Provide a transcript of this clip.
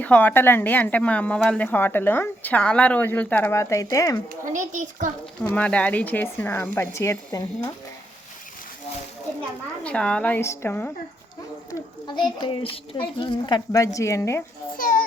Hotel అండి, అంటే మా అమ్మ వాళ్ళది హోటల్. చాలా రోజుల తర్వాత అయితే మా డాడీ చేసిన బజ్జీ అయితే తింటున్నాం. చాలా ఇష్టము. టేస్ట్ కట్ బజ్జీ అండి.